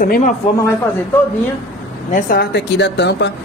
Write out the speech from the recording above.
Da mesma forma vai fazer todinha nessa arte aqui da tampa.